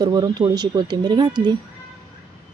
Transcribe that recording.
तर वरून थोडीशी कोथिंबीर घातली.